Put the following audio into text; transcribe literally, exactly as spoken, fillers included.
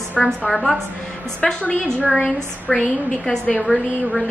From Starbucks, especially during spring, because they really, really